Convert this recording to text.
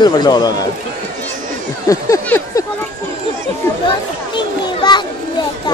Vad glad han är. Jag springer i vattnet.